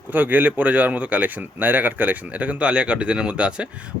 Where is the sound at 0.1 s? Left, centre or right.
Right.